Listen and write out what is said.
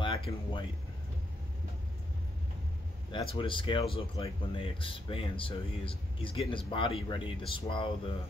Black and white. That's what his scales look like when they expand. So he's getting his body ready to swallow the